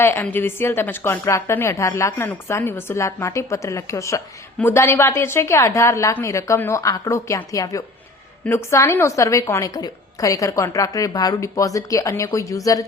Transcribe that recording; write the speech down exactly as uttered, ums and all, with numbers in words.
MGVCL તેમજ કોન્ટ્રાક્ટરને અઢાર લાખના નુકસાનની વસૂલાત માટે પત્ર લખ્યો છે. મુદ્દાની વાત એ છે કે અઢાર લાખની રકમનો આંકડો ક્યાંથી આવ્યો? નુકસાનીનો સર્વે કોણે કર્યો? ખરેખર કોન્ટ્રાક્ટરે ભાડું, ડિપોઝિટ કે અન્ય કોઈ યુઝર